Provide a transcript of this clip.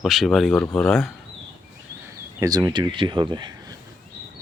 পাশে বাড়িঘর ভরা। এই জমিটি বিক্রি হবে।